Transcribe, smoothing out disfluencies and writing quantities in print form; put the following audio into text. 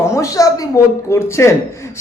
সমস্যা আপনি বোধ করছেন।